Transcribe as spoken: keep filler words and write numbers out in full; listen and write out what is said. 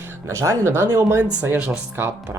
На жаль, на даний момент це є жорстка правда.